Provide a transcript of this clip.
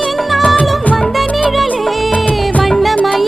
என்னாலும் வந்த நிழலே வண்ணமயில்.